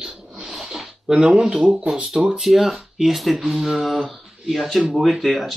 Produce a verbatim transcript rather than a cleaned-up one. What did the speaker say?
Înăuntru, construcția este din, e acel burete, acel